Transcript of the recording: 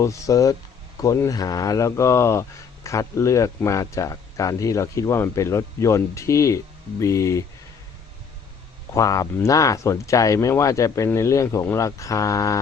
Search ค้นหาแล้วก็คัดเลือกมาจากการที่เราคิดว่ามันเป็นรถยนต์ที่มี ความน่าสนใจไม่ว่าจะเป็นในเรื่องของราคา